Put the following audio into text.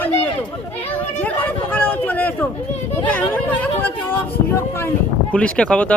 নিয়ে যেত, যে কোনো প্রকারে ও চলে যেত। ওকে এমনভাবে করেছে, ও সুযোগ পায়নি। পুলিশকে খবর দেওয়া।